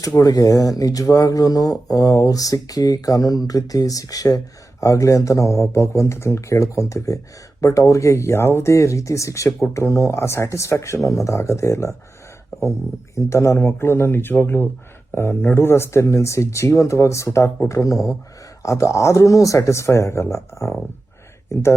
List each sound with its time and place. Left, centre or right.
0.2 s speech: left
4.8 s speech: left
12.5 s a sound: left
13.1 s speech: left
17.7 s speech: left
18.6 s speech: left
21.5 s speech: left